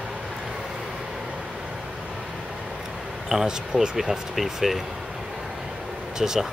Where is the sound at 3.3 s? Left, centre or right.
Centre.